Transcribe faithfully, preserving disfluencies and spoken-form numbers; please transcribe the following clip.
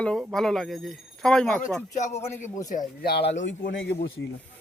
ভালো ভালো লাগে যে সবাই মাছ পাক। আমরা চুপচাপ ওখানে গিয়ে বসে আছি, যে আড়ালে ওই কোণে গিয়ে বসেছিল।